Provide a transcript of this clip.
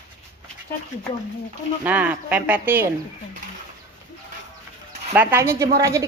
Cat juga bukan. Nah, pempetin. Bantalnya jemur aja di